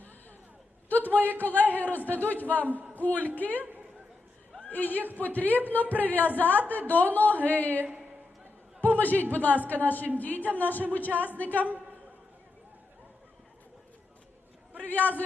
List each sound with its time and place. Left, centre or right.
0.9 s a woman's voice: left
3.6 s a sound: right
4.7 s a woman's voice: left
8.8 s a sound: left
9.3 s a woman's voice: left
14.8 s a woman's voice: left